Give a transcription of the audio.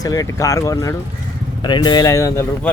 పెట్టి కారు కొన్నాడు. 2500 రూపాయలు.